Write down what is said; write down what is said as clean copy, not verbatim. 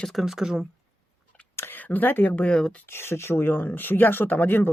Зараз вам скажу. Ну, знаєте, якби от що чую, що я що там один був.